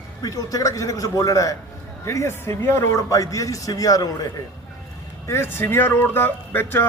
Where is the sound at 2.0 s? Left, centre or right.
Left.